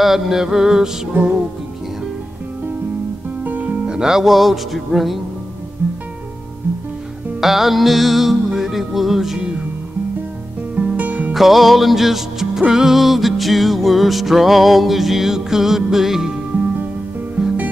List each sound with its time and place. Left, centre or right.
0.0 s mantra: centre
1.1 s music: right
3.4 s music: right
3.8 s music: centre
7.3 s music: centre
10.8 s music: right
11.3 s music: centre